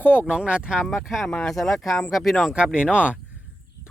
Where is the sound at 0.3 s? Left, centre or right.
Centre.